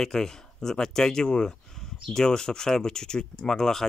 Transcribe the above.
Подтягиваю, делаю, чтобы шайба чуть-чуть могла ходить.